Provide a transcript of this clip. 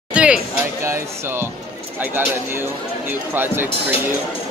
Three. Alright guys, so I got a new project for you.